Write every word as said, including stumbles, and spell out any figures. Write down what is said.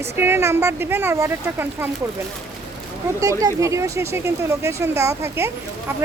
স্ক্রিনে নাম্বার দিবেন আর অর্ডারটা কনফার্ম করবেন। প্রত্যেকটা ভিডিও শেষে কিন্তু লোকেশন দেওয়া থাকে। আপনারা।